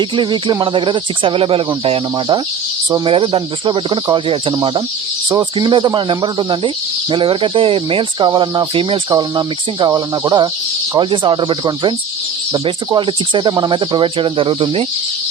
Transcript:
Weekly weekly మన దగ్గర అయితే చిక్స్ అవైలబుల్గా ఉంటాయి అన్నమాట. సో మీరైతే దాన్ని దృష్టిలో పెట్టుకుని కాల్ చేయొచ్చు అనమాట. సో స్క్రీన్ మీద మన నెంబర్ ఉంటుందండి. మీరు ఎవరికైతే మేల్స్ కావాలన్నా, ఫీమేల్స్ కావాలన్నా, మిక్సింగ్ కావాలన్నా కూడా కాల్ చేసి ఆర్డర్ పెట్టుకోండి friends. The best quality chicks అయితే మనమైతే ప్రొవైడ్ చేయడం జరుగుతుంది.